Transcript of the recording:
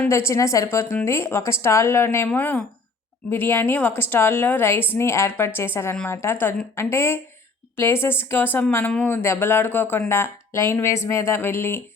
వచ్చినా సరిపోతుంది. ఒక స్టాల్లోనేమో బిర్యానీ, ఒక స్టాల్లో రైస్ని ఏర్పాటు చేశారనమాట. అంటే ప్లేసెస్ కోసం మనము దెబ్బలాడుకోకుండా లైన్ వేస్ మీద వెళ్ళి.